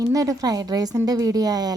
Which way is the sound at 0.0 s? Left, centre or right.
Right.